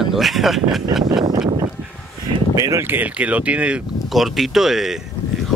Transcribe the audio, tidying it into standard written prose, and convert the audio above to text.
Pero el que lo tiene cortito es